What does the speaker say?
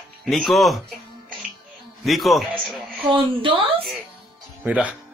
Nico. Nico. ¿Con dos? Mira.